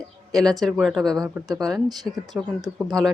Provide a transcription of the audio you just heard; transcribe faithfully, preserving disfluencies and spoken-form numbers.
এলাচের গুঁড়াটা ব্যবহার করতে পারেন, সেক্ষেত্রেও কিন্তু খুব ভালো।